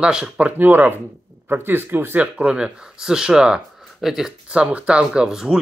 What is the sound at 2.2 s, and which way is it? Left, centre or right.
Speech, right.